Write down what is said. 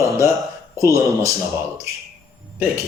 Oranda kullanılmasına bağlıdır. Peki.